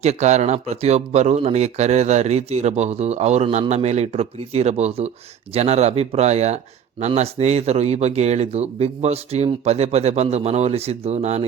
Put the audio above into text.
ಕಾರಣ ಪ್ರತಿಯೊಬ್ಬರು ನನಗೆ ಕರೆದ ರೀತಿ ಇರಬಹುದು, ಅವರು ನನ್ನ ಮೇಲೆ ಇಟ್ಟಿರೋ ಪ್ರೀತಿ ಇರಬಹುದು, ಜನರ ಅಭಿಪ್ರಾಯ, ನನ್ನ ಸ್ನೇಹಿತರು ಈ ಬಗ್ಗೆ ಹೇಳಿದ್ದು, big boss team ಪದೇ ಪದೇ ಬಂದು ಮನವೊಲಿಸಿದ್ದು ನಾನು.